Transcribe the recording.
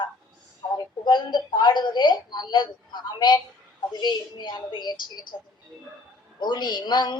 அவரை புகழ்ந்து பாடுவதே நல்லது. ஆமென். அதுவே இனிமையானது, ஏற்றது. ஒளி.